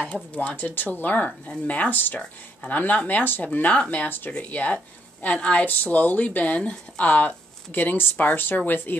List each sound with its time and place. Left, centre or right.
0.0 s speech: left